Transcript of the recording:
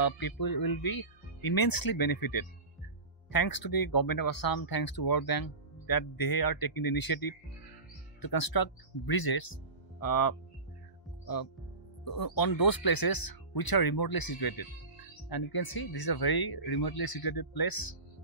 People will be immensely benefited. Thanks to the government of Assam, thanks to World Bank, that they are taking the initiative to construct bridges on those places which are remotely situated. And you can see this is a very remotely situated place.